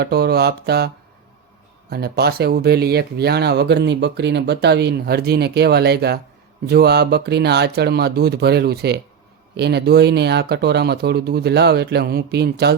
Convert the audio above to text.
કટોરો આપતા અને પાસે ઊભેલી એક વિયાણા વગરની બકરીને બતાવીને હરજીને કહેવા લાગ્યા, જો આ બકરીના આંચળમાં દૂધ ભરેલું છે, એને દોહીને આ કટોરામાં થોડું દૂધ લાવ એટલે હું પીને ચાલ.